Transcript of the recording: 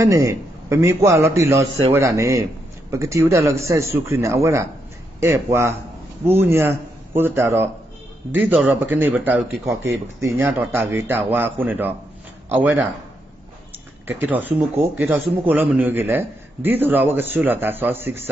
န့ၣ် ပမ့ၢ်ကွၢ်လီၤတံၢ်လီၤဆဲးဝဲဒၣ်န့ၣ် ပကထံၣ်ဝဲဒၣ်လၢကစၢ်ယ့ၣ်ၡူးခရံာ်န့ၣ် အဝဲဒၣ်အဲၣ်ပှၤပူညါအဃိသတးဒီး ဒ်သိးဒီးပကန့ၢ်ပတၢ်အုၣ်က့ၤခီၣ်က့ၤ ပကသ့ၣ်ညါထီၣ်တၢ်ဂ့ၤတၢ်ဝါအဃိန့ၣ်ဒီး အဝဲဒၣ် ကက့ၤထီၣ်ဆူမူခိၣ်, က့ၤထီၣ်ဆူမူခိၣ်လၢမနုၤအဂ့ၢ်လဲၣ်, ဒ်သိးဒီးအဝဲကဆှၢလီၤသးစီဆှံကစ